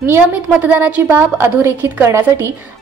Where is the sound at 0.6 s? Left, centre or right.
Right.